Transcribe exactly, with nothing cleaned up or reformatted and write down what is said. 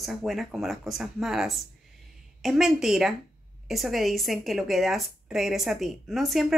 Buenas como las cosas malas. Es mentira eso que dicen que lo que das regresa a ti. No siempre.